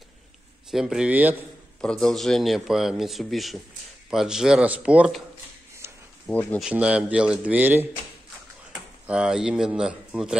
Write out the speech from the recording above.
Всем привет! Продолжение по Mitsubishi Pajero Sport. Вот начинаем делать двери, а именно внутрь.